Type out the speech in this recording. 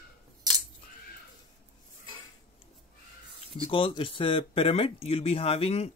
Because it's a pyramid, you'll be having